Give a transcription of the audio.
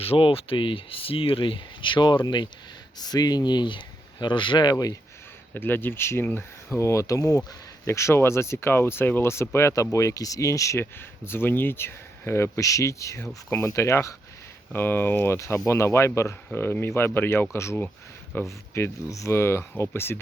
Жовтий, сірий, чорний, синій, рожевий для дівчин. О, тому, якщо вас зацікавив цей велосипед або якісь інші, дзвоніть, пишіть в коментарях. От, або на Viber. Мій Viber я укажу в описі.